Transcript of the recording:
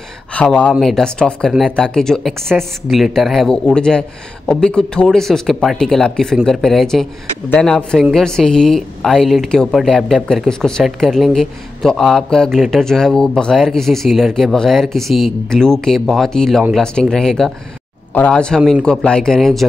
हवा में dust of करना है ताकि जो एक्सेस ग्लिटर है वो उड़ जाए और भी कुछ थोड़े से उसके पार्टिकल आपकी फिंगर पे रह जाएं। Then आप फिंगर से ही आई लिड के ऊपर डैब डैब करके उसको सेट कर लेंगे तो आपका ग्लिटर जो है वो बग़ैर किसी सीलर के, बग़ैर किसी ग्लू के बहुत ही लॉन्ग लास्टिंग रहेगा। और आज हम इनको अप्लाई करें।